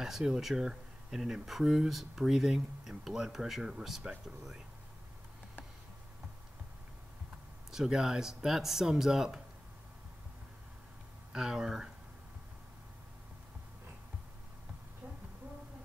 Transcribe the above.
Vasculature, and it improves breathing and blood pressure respectively. So guys, that sums up our